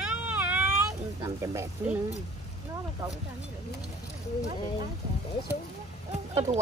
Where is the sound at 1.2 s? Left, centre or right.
Centre.